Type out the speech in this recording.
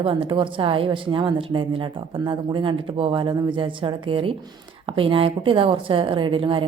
വന്നിട്ട് കുറച്ചായി, പക്ഷെ ഞാൻ വന്നിട്ടുണ്ടായിരുന്നില്ല കേട്ടോ. അപ്പം എന്നാൽ അതും കൂടി കണ്ടിട്ട് പോകാമല്ലോ എന്ന് വിചാരിച്ച് അവിടെ കയറി. അപ്പോൾ ഇനായക്കുട്ടി ഇതാ കുറച്ച് റേഡിയിലും കാര്യങ്ങളും.